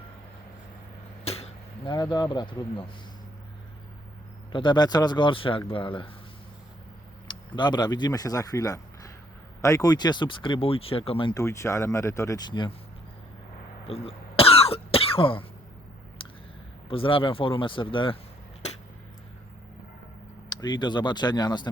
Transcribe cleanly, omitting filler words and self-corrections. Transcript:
No ale dobra, trudno. To DB coraz gorsze jakby, ale... Dobra, widzimy się za chwilę. Lajkujcie, subskrybujcie, komentujcie, ale merytorycznie. Pozdrawiam forum SFD. I do zobaczenia następnego.